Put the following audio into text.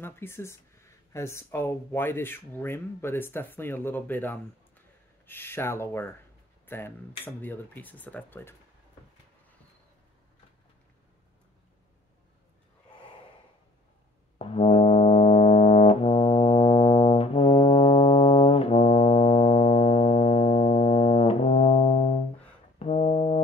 Pieces has a whitish rim, but it's definitely a little bit shallower than some of the other pieces that I've played.